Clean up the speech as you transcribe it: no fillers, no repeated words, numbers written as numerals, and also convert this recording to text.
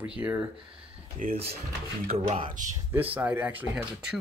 Over here is the garage. This side actually has a two